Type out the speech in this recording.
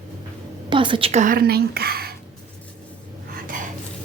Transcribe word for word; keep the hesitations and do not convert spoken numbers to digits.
Пасочка гарненька. От.